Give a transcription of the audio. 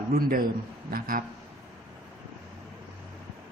รุ่นเดิมนะครับ